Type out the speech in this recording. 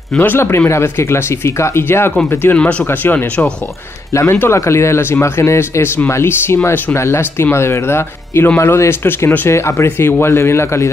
No es la primera vez que clasifica y ya ha competido en más ocasiones, ojo. Lamento la calidad de las imágenes, es malísima, es una lástima de verdad. Y lo malo de esto es que no se aprecia igual de bien la calidad.